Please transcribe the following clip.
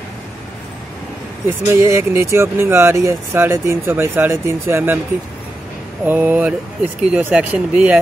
इसमें ये एक नीचे ओपनिंग आ रही है 350 बाई 350 mm की, और इसकी जो सेक्शन बी है।